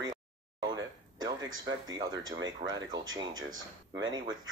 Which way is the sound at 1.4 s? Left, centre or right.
Right.